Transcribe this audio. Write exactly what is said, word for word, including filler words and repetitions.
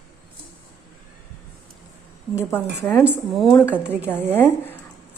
இங்கே பாருங்கள் ஃப்ரெண்ட்ஸ், மூணு கத்திரிக்காயை.